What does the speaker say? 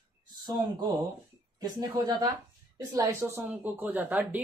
सोम को किसने खोजा था? इस लाइसोसोम को खोजा था डी।